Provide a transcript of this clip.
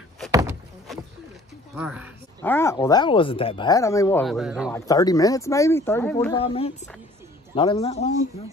All right. All right. Well, that wasn't that bad. I mean, what was it, like 30 minutes maybe? 30, 45 minutes? Not even that long? No.